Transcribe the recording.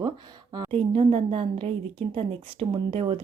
ಮತ್ತು ಇನ್ನೊಂದು ಅಂದ ಅಂದರೆ ಇದಕ್ಕಿಂತ ನೆಕ್ಸ್ಟ್ ಮುಂದೆ ಹೋದರೆ.